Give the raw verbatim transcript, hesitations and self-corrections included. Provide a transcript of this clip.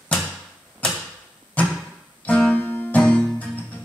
(no speech)